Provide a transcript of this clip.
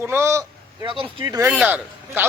কোনো এরকম street vendor.